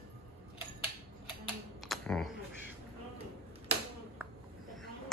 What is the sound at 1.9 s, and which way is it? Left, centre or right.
Typing, centre.